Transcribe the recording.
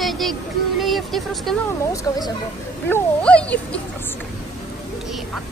De gule giftige froskene, og nå skal vi se på blå giftige frosker. Ja.